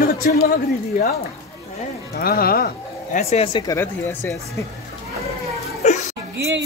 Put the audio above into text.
अच्छे लग रही थी यार। हाँ हाँ, ऐसे ऐसे करे थी, ऐसे ऐसे।